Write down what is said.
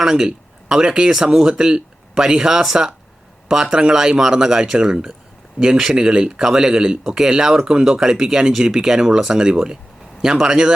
ആണെങ്കിൽ അവരൊക്കെ ഈ സമൂഹത്തിൽ പരിഹാസ പാത്രങ്ങളായി മാറുന്ന കാഴ്ചകളുണ്ട്. ജംഗ്ഷനുകളിൽ, കവലകളിൽ ഒക്കെ എല്ലാവർക്കും എന്തോ കളിപ്പിക്കാനും ചിരിപ്പിക്കാനുമുള്ള സംഗതി പോലെ. ഞാൻ പറഞ്ഞത്.